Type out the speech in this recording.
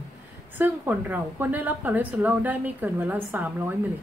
ซึ่งคนเราควรได้รับคอเลสเตอรอลได้ไม่เกินวันละ 300 มิลลิ